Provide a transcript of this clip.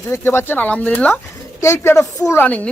দেখতে পাচ্ছেন আলহামদুলিল্লাহ এই পেয়ারটা ফুল রানিং।